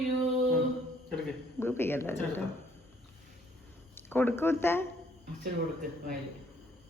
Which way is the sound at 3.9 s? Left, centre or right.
Centre.